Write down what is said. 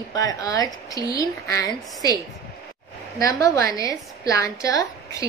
Keep our earth clean and safe. Number 1 is plant a tree.